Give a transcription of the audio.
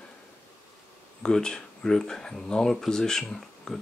Good grip in normal position, good.